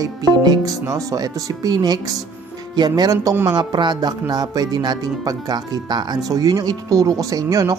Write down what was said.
Phoenix, no? So, ito si Phoenix. Yan, meron tong mga product na pwede nating pagkakitaan. So, yun yung ituturo ko sa inyo, no?